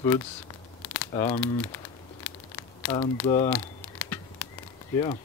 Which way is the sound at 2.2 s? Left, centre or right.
Centre.